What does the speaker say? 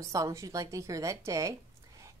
Songs you'd like to hear that day.